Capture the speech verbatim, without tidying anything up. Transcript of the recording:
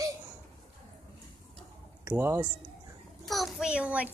Класс. Попу его.